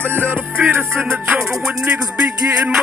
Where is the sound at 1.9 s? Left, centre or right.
Right.